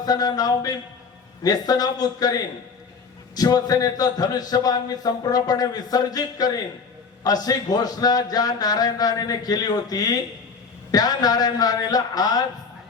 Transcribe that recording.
शिवसेना नाव मी नेस्तनाबूत करीन, शिवसेनेचं धनुष्यबाण मी संपूर्णपणे विसर्जित करीन, अशी घोषणा ज्या नारायण राणेने केली होती, त्या नारायण राणेला आज.